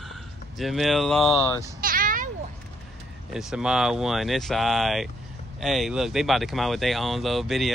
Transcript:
Jamil lost. I won. And Samad won. It's all right. Hey, look, they about to come out with their own little video.